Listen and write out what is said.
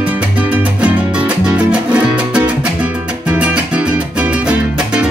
(no speech)